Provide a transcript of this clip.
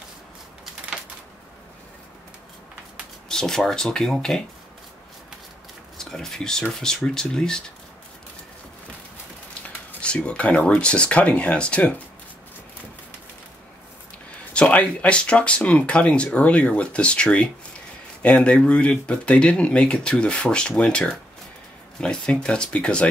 So far it's looking okay. It's got a few surface roots at least. See what kind of roots this cutting has too. So I struck some cuttings earlier with this tree and they rooted, but they didn't make it through the first winter. And I think that's because I